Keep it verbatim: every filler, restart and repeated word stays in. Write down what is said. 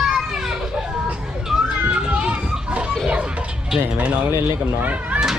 เนี่ยเห็นไหมน้องเล่นเล่นกับน้อง